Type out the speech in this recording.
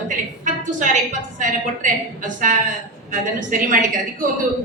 ಅಂತೇಳಿ 10,000 20,000 ಕೊಟ್ಟರೆ ಅದು ಸಹ ಅದನ್ನು ಸರಿ ಮಾಡ್ಲಿಕ್ಕೆ ಅದಕ್ಕೂ ಒಂದು.